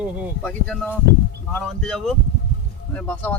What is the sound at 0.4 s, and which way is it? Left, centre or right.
Speech, centre.